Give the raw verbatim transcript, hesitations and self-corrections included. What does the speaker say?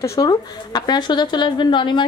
Showroom. আপনারা সোজা চলে আসবেন রনি।